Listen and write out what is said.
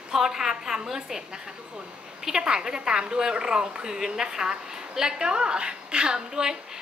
พอทา primer เสร็จนะคะทุกคน พี่กระต่ายก็จะตามด้วยรองพื้นนะคะ แล้วก็ตามด้วย